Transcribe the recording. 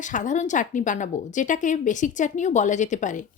সাধারণ চাটনি বানাবো, যেটাকে বেসিক চাটনিও বলা যেতে পারে।